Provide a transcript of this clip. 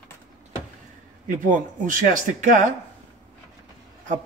Λοιπόν, ουσιαστικά.